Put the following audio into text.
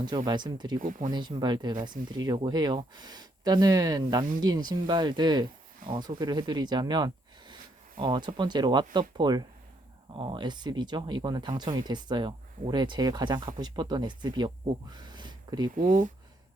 먼저 말씀드리고 보낸 신발들 말씀드리려고 해요. 일단은 남긴 신발들 소개를 해드리자면 첫 번째로 왓더폴 SB죠. 이거는 당첨이 됐어요. 올해 제일 가장 갖고 싶었던 SB였고, 그리고